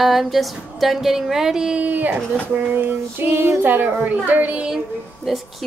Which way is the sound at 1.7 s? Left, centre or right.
Right.